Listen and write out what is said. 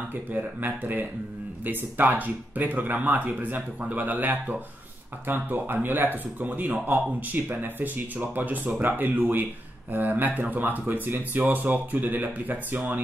Anche per mettere dei settaggi preprogrammati. Io per esempio quando vado a letto, accanto al mio letto sul comodino ho un chip NFC, ce lo appoggio sopra e lui mette in automatico il silenzioso, chiude delle applicazioni.